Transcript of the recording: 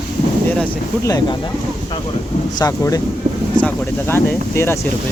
1300. कुठला आहे कांदा? साकोडे. साकोडेचा कांदा आहे, 1300 रुपये.